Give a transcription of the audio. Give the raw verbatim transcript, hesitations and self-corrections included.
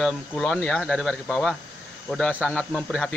Kulon ya, dari Werki Bawah udah sangat memprihatinkan.